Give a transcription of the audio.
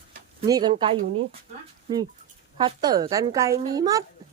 นี่กรรไกรอยู่นี่ นี่คัตเตอร์กรรไกรมีหมด